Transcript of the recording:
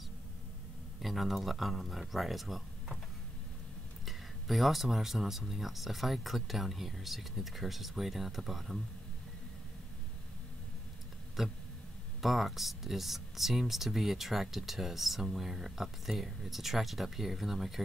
And on the right as well. But you also might also notice something else. If I click down here, so you can see the cursor's way down at the bottom, the box seems to be attracted to somewhere up there. It's attracted up here, even though my cursor